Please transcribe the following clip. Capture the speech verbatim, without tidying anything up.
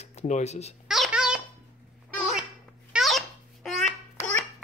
Noises.